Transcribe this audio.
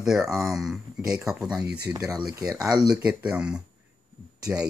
Other gay couples on YouTube that I look at them daily.